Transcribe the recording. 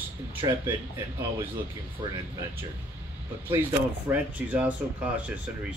Intrepid, and always looking for an adventure. But please don't fret, she's also cautious and